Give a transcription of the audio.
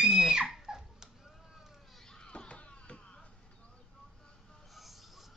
Can hear it.